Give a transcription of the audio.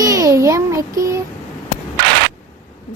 ఏం ఎక్కి.